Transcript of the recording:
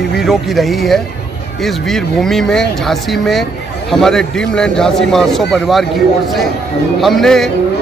वीरों की रही है। इस वीर भूमि में झांसी में हमारे ड्रीमलैंड झांसी महोत्सव परिवार की ओर से हमने